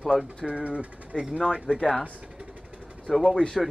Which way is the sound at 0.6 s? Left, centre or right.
Right.